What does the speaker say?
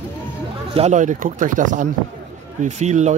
Ja, Leute, guckt euch das an, wie viele Leute.